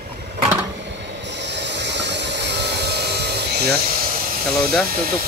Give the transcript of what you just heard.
Ya, kalau udah tutup.